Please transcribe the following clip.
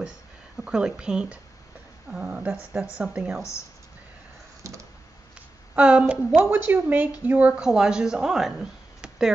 With acrylic paint, that's something else. What would you make your collages on?